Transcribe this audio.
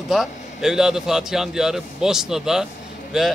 Da Evladı Fatihan diyarı Bosna'da ve